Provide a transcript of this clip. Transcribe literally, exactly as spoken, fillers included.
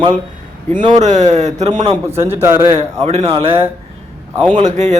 இன்னொரு திருமணம் செஞ்சுட்டாரு அப்படின்னாலே அவங்களுக்கு.